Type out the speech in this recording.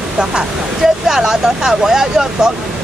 的话，接下来的话，我要用手。